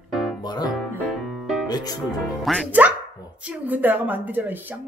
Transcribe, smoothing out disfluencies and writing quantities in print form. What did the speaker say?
엄마랑 외출을 좀 해. 진짜? 어. 지금 근데 나가면 안 되잖아, 이 쌍.